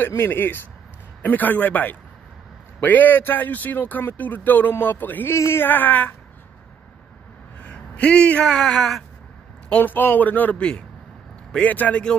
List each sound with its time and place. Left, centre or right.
0.0 s speech: left
5.3 s speech: left
7.6 s speech: centre
9.7 s speech: left